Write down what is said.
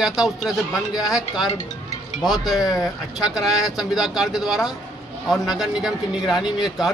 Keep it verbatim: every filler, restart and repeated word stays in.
था उस तरह से बन गया है। कार्य बहुत अच्छा कराया है संविदा कार्य के द्वारा और नगर निगम की निगरानी में कार्य।